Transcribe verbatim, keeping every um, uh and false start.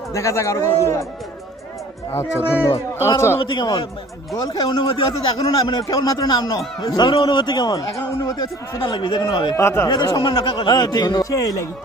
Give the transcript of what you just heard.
দেখা যাক আরো কত দূর যায়। আচ্ছা, ধন্যবাদ। আচ্ছা, তোমার অনুভূতি কেমন? গোল খায় অনুভূতি হচ্ছে যে এখনো না, মানে কেবলমাত্র নাম ন। তোমার অনুভূতি কেমন? এখন অনুভূতি হচ্ছে খুব সুন্দর লাগবে যে কোনো ভাবে। আচ্ছা। মেয়েদের সম্মান রক্ষা করে। হ্যাঁ, ঠিক। সেই লাগে।